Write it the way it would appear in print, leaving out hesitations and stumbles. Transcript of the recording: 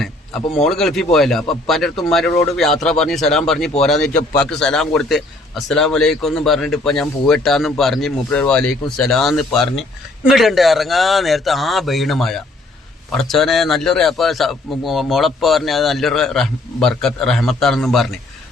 അപ്പോൾ മോള് ഗൾഫിൽ പോയല്ലോ. അപ്പോൾ ഉപ്പാന്റെ അടുത്ത് ഉമ്മാരോട് യാത്ര പറഞ്ഞ് സലാം പറഞ്ഞ് പോരാന്ന് വെച്ചാൽ ഉപ്പാക്ക് സലാം കൊടുത്ത് അസ്സലാം വലൈക്കും എന്ന് പറഞ്ഞിട്ട് ഇപ്പം ഞാൻ പൂവെട്ടാന്നും പറഞ്ഞ് മൂപ്പര് വലൈക്കും സലാന്ന് പറഞ്ഞ് ഇങ്ങോട്ട് ഇറങ്ങാൻ നേരത്തെ ആ പെയ്യണ മഴ. പടച്ചവനെ നല്ലൊരു അപ്പം മോളപ്പ പറഞ്ഞ അത് നല്ലൊരു ബർക്കത്ത് റഹ്മത്താണെന്നും പറഞ്ഞ്.